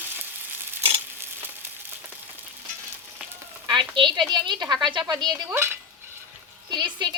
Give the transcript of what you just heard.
আর এইটা দিয়ে আমি ঢাকা চাপা দিয়ে দেবো 30 সেকেন্ড।